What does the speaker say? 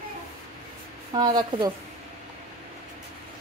हाँ, रख दो।